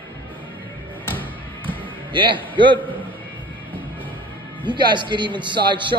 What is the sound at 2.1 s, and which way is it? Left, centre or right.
Speech, centre.